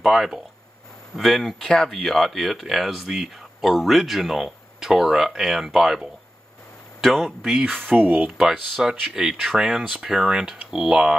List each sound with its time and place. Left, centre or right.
0.0 s speech: centre
7.8 s speech: right
8.4 s speech: centre